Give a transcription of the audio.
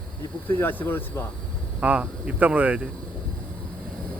이 복수지 마 집어넣지 마. 아, 입 다물어야지.